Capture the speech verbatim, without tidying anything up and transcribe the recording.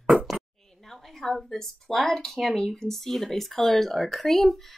Okay, now I have this plaid cami. You can see the base colors are cream.